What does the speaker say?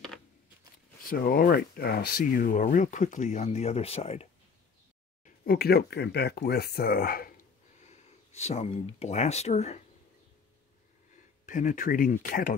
So, all right, I'll see you real quickly on the other side. Okie doke, I'm back with some Blaster penetrating